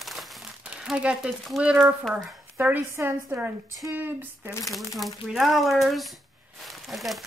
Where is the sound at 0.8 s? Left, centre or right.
Centre.